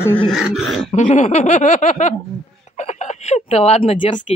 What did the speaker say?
Да ладно, дерзкий.